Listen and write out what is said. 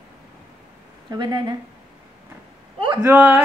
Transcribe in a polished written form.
Rồi bên đây nữa. Rồi.